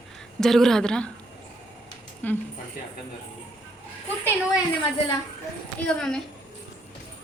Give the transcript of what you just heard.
జరుగురాదురా. కుట్టి నువ్వేంది మధ్యలో? ఇక మమ్మీ.